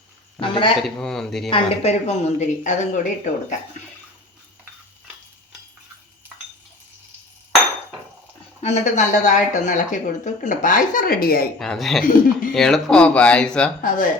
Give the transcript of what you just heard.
നമ്മുടെ അണ്ടിപ്പരിപ്പ് മുന്തിരി. അണ്ടിപ്പരിപ്പ് മുന്തിരി അതും കൂടി ഇട്ട് കൊടുക്കാം. എന്നിട്ട് നല്ലതായിട്ടൊന്ന് ഇളക്കി കൊടുത്തു. പായസം റെഡിയായി. അതെ, എളുപ്പമാ പായസം. അതെ.